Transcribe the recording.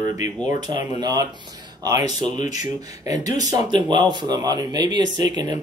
It be wartime or not, I salute you. And do something well for them. I mean, maybe it's taking them.